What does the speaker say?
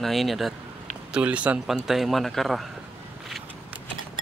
Nah, ini ada tulisan Pantai Manakarra.